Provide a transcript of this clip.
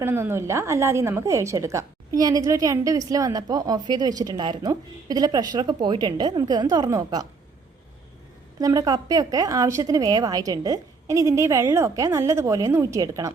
വേവിക്കണമെന്നൊന്നുമില്ല, അല്ലാതെ നമുക്ക് വേവിച്ചെടുക്കാം. ഞാനിതിലൊരു 2 വിസിൽ വന്നപ്പോൾ ഓഫ് ചെയ്ത് വെച്ചിട്ടുണ്ടായിരുന്നു. ഇതിലെ പ്രഷറൊക്കെ പോയിട്ടുണ്ട്. നമുക്കിതൊന്ന് തുറന്നു നോക്കാം. നമ്മുടെ കപ്പയൊക്കെ ആവശ്യത്തിന് വേവായിട്ടുണ്ട്. ഇനി ഇതിന്റെ ഈ വെള്ളമൊക്കെ നല്ലതുപോലെ ഒന്ന് ഊറ്റിയെടുക്കണം.